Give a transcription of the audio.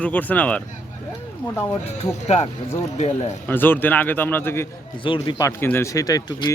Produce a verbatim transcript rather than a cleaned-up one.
শুরু করছেন আবার? মোটামুটি টুকটাক জোর দিয়ে। মানে জোর দিন, আগে তো আমরা যে জোর দিয়ে পাট কিনতেন, সেটা একটু কি?